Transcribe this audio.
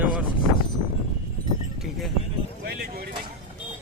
व्यवहार होतो. ठीक आहे.